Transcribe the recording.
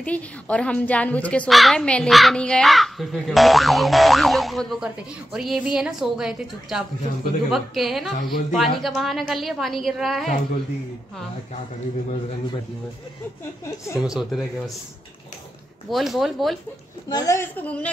थी और हम जानबूझ के सो गए, मैं लेके नहीं गया। ये लोग बहुत वो करते और ये भी है ना सो गए थे चुपचाप दुबक के, है ना, पानी का बहाना कर लिया, पानी गिर रहा है। हाँ क्या कर रही, बीमार घर में बैठी हूँ मैं, इसलिए मैं सोते रह गया बस। बोल बोल बोल, मतलब इसको घूमने।